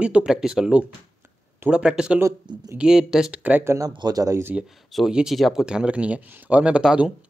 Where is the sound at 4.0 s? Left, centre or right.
Right.